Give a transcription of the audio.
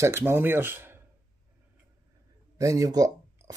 6mm. Then you've got